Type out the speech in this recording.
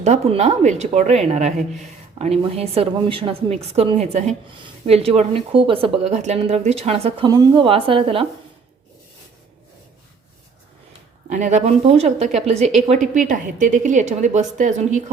पुन्हा वेलची पावडर येणार आहे. आणि मग हे सर्व मिश्रण असं मिक्स करून घ्यायचं आहे. वेलची पावडरने खूप असं बघा घातल्यानंतर अगदी छान असा खमंग वास आला त्याला. आणि आता आपण पाहू शकता की आपलं जे एक वाटी पीठ आहे ते देखील याच्यामध्ये बसते अजूनही.